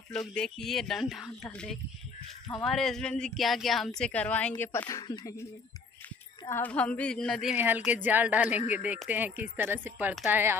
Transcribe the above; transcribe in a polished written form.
आप लोग देखिए डंडा उंडा ले हमारे हस्बैंड जी क्या क्या हमसे करवाएंगे पता नहीं है। अब हम भी नदी में हल्के जाल डालेंगे, देखते हैं किस तरह से पड़ता है।